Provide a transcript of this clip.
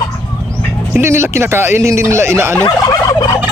Hindi nila kinakain, hindi nila inaano.